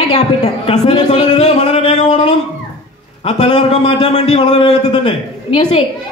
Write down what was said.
ഗ്യാപ്പിട്ട്. കസേര തുടരുത്, വളരെ വേഗം ഓടണം. ആ തലകറക്കം മാറ്റാൻ വേണ്ടി വളരെ വേഗത്തിൽ തന്നെ. മ്യൂസിക്.